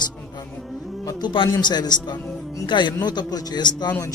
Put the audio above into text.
చేసుకుంటాను, మత్తు పానీయం సేవిస్తాను, ఇంకా ఎన్నో తప్పులు చేస్తాను అని.